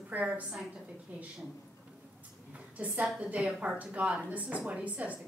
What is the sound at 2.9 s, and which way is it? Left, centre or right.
A woman's voice, right.